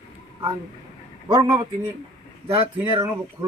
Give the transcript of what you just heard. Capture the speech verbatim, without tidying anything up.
Ang borok no tini jara thwinai rok no.